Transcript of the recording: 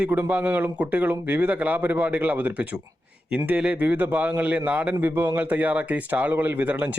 കുടുംബാംഗങ്ങളും കുട്ടികളും വിവിധ കലാപരിപാടികൾ അവതരിപ്പിച്ചു. ഇന്ത്യയിലെ വിവിധ ഭാഗങ്ങളിലെ നാടൻ വിഭവങ്ങൾ തയ്യാറാക്കി സ്റ്റാളുകളിൽ വിതരണം.